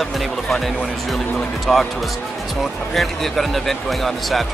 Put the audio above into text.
Haven't been able to find anyone who's really willing to talk to us this moment. Apparently they've got an event going on this afternoon.